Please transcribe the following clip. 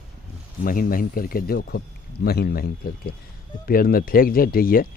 महीन महीन करके दो, खूब महीन महीन करके पेड़ में फेंक दे दइए।